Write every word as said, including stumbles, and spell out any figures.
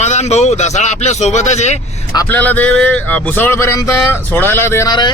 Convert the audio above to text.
समाधान भाऊ धसाळ आपल्या सोबतच आहे. आपल्याला ते भुसावळपर्यंत सोडायला देणार आहे.